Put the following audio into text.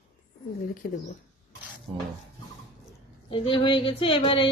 রেখে দেবো। এই যে হয়ে গেছে। এবারে।